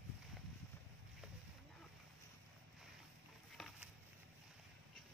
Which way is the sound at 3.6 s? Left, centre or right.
Centre.